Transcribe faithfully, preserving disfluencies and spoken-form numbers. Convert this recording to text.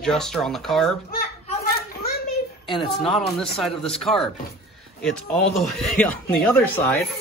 Adjuster on the carb, and it's not on this side of this carb. It's all the way on the other side.